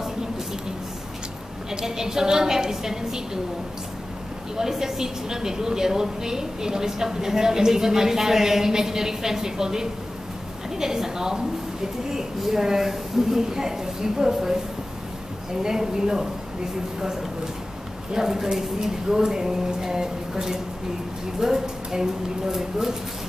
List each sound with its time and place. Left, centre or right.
1.7 s a woman's voice: centre
4.6 s a woman's voice: centre
15.6 s a woman's voice: centre
18.1 s a woman's voice: centre